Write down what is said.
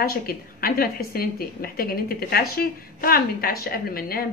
عشا كده عندما تحسي ان انت محتاجه ان انت تتعشي. طبعا بنتعشى قبل ما ننام.